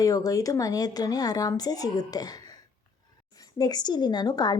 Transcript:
ಯೋಗ. ಇದು ಮನೆ ಹತ್ರನೇ ಆರಾಮ್ಸೆ ಸಿಗುತ್ತೆ. ನೆಕ್ಸ್ಟ್ ಇಲ್ಲಿ ನಾನು ಕಾಳು.